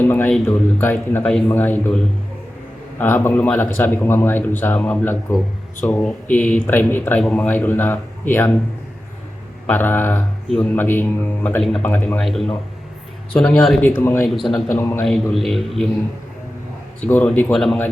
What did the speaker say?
Mga idol, kahit inakayin mga idol, habang lumalaki, sabi ko nga mga idol sa mga vlog ko, so i-try mo mga idol na i-hunt para yun maging magaling na pangati mga idol, no. So nangyari dito mga idol, sa nagtanong mga idol, eh, yun siguro di ko alam mga.